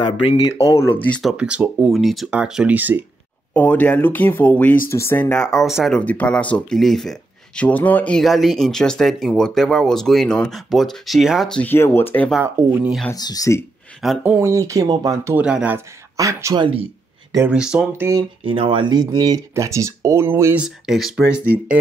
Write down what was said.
Are bringing all of these topics for Ooni to actually say. Or they are looking for ways to send her outside of the palace of Ile-Ife. She was not eagerly interested in whatever was going on, but she had to hear whatever Ooni had to say. And Ooni came up and told her that actually there is something in our lineage that is always expressed in